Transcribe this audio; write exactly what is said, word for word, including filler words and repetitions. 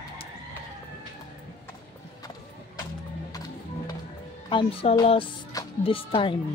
I'm so lost this time.